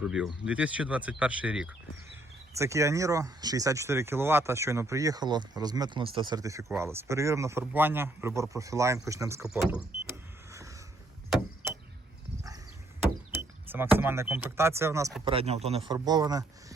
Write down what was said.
Пробіг. 2021 рік. Це Kia Niro, 64 кВт, щойно приїхало, розмитнилось та сертифікувалось. Перевіримо на фарбування, прибор Profiline, почнемо з капоту. Це максимальна комплектація у нас, попередньо авто не фарбоване.